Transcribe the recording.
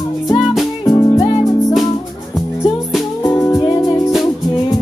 Tell me your favorite song. Too soon, hear that you hear.